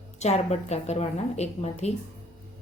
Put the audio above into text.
ચાર બટકા કરવાના એકમાંથી.